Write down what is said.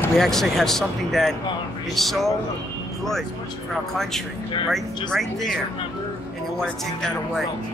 We actually have something that is so good for our country, right there, and they want to take that away.